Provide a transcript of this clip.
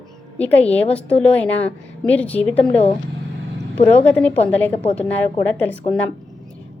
ఇక ఏ వస్తువులో అయినా మీరు జీవితంలో పురోగతిని పొందలేకపోతున్నారో కూడా తెలుసుకుందాం.